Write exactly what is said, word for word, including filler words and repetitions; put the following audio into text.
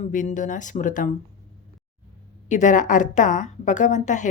ಬಿಂದುನ ಸ್ಮೃತಂ. ಇದರ ಅರ್ಥ, ಭಗವಂತ.